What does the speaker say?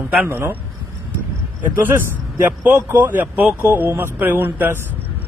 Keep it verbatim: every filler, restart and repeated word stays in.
Preguntando, ¿no? Entonces, de a poco, de a poco hubo más preguntas.